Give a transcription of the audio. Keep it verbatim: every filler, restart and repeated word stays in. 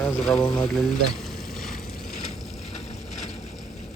Зроблено для людей.